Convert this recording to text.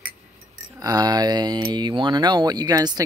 I want to know what you guys think.